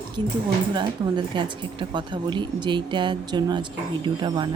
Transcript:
কিন্তু বন্ধুরা, তোমাদেরকে আজকে একটা কথা বলি, যেইটার জন্য আজকে ভিডিওটা বানানো।